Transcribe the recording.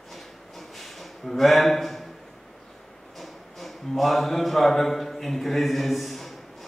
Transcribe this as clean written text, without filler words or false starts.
When marginal product increases,